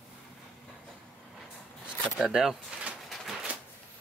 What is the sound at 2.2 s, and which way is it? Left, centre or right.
Speech, centre.